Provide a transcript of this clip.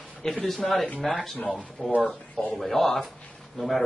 If it is not at maximum or all the way off, no matter